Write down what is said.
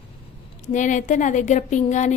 నేనైతే నా దగ్గర పింగాణి.